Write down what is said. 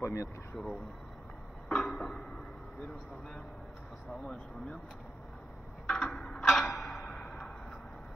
Пометки все ровно. Теперь выставляем основной инструмент.